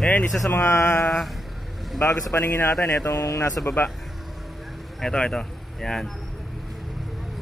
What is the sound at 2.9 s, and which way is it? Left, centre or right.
Speech, left.